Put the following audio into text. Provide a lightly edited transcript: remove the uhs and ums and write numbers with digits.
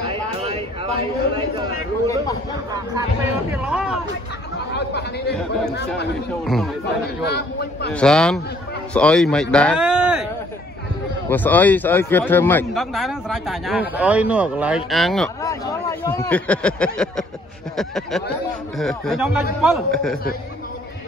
សានស្អុយមិនដែរបើស្អុយគេធ្វើម៉េច មិនដឹងដែរហ្នឹងស្រេចតាញ៉ា ស្អុយនោះកន្លែងអាំង ខ្ញុំលេខ7។